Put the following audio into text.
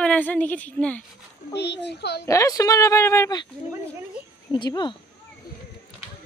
বনাইছে নেকি ঠিক নাই। এ সুমন, ৰবা ৰবা ৰবা, দিব।